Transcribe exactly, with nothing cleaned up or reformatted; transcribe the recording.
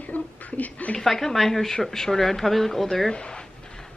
Please. Like if I cut my hair sh shorter, I'd probably look older.